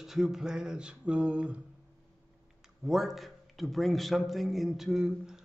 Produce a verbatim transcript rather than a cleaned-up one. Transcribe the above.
Two planets will work to bring something into.